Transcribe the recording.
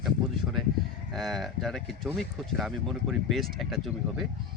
একটা পজিশনে যারা কি জমি খুঁজছেন, আমি মনে করি বেস্ট একটা জমি হবে।